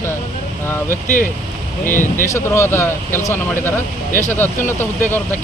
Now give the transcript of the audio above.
ವ್ಯಕ್ತಿ ಈ ದೇಶದ್ರೋಹದ ಕೆಲಸವನ್ನು ಮಾಡಿದ್ದಾರೆ. ದೇಶದ ಅತ್ಯುನ್ನತ ಹುದ್ದೆಗೆ ಅವರು.